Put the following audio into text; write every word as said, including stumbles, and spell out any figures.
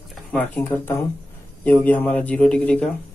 Marking करता हूँ। ये हो गया हमारा जीरो डिग्री का।